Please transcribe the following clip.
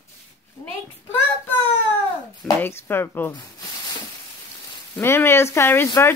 Makes purple. Makes purple. Mimi, it's Kyrie's birthday.